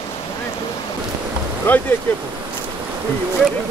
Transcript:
Rajde ekipu.